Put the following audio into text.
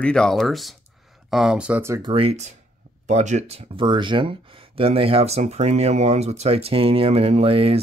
$30. So that's a great budget version. Then they have some premium ones with titanium and inlays.